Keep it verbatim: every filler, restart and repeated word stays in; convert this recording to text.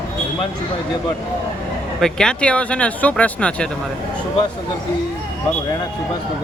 હિમાંશુભાઈ જે ભટ્ટ. ભાઈ, ક્યાંથી આવો છો ને શું પ્રશ્ન છે તમારે? સુભાષનગરથી, મારું રહેણાંક સુભાષનગર.